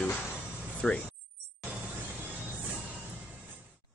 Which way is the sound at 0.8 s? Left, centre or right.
Centre.